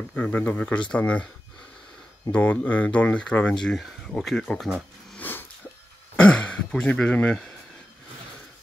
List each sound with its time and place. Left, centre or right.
0.1 s speech: centre
2.3 s speech: left; by 4.6 s centre
5.1 s a sound: left
6.1 s speech: centre